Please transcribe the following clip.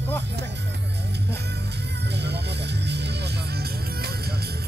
Come on.